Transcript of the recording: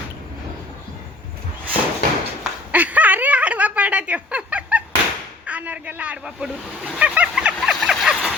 अरे, आडवा पडा त्यो. अनार गेला आडवा पडून.